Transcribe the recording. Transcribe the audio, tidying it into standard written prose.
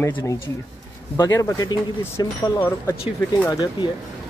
नहीं चाहिए। बगैर बकेटिंग की भी सिंपल और अच्छी फिटिंग आ जाती है।